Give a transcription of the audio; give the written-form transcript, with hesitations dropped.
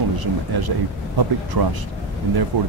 Journalism as a public trust, and therefore.